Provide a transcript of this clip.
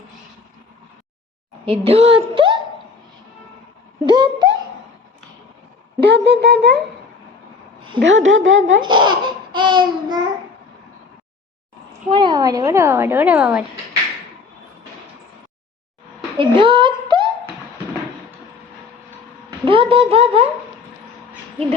এই ধর তো, ধর তো, ধর ধর ধর ধর ধর ধর ধর ধর। ওরে বাবা রে, ওরে বাবা রে, ওরে বাবা রে। এই ধর তো, ধর ধর ধর ধর।